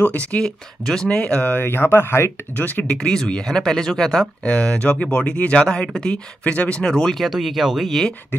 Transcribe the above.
जो इसने यहाँ पर हाइट जो इसकी डिक्रीज हुई है ना, पहले जो क्या था, जो आपकी बॉडी थी ये ज़्यादा हाइट पे थी, फिर जब इसने रोल किया तो ये क्या हो गई, ये धीरे।